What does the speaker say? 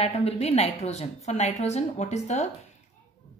Atom will be nitrogen. For nitrogen, what is the